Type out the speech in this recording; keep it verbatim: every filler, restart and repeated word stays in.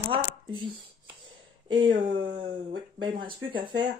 Ravie. Et euh, oui, bah, il me reste plus qu'à faire.